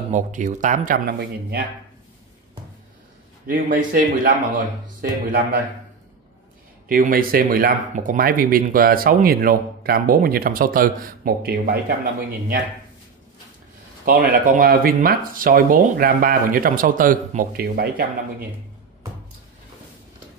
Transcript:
1.850.000 nha. Realme C15 mọi người, C15 đây. Realme C15, một con máy viên pin 6.000 luôn, RAM 4 164, 1.750.000 nha. Con này là con Vinmax soi 4, RAM 3 164, 1.750.000.